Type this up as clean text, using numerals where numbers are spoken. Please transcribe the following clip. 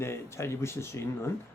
잘 입으실 수 있는.